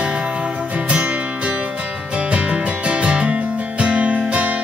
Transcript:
(no speech)